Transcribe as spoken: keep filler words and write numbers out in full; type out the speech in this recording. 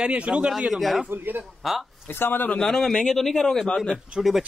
तैयारियां शुरू कर दी है तुमने? हाँ, इसका मतलब रमजानों में महंगे तो नहीं करोगे बाद में? छोटी बच्ची।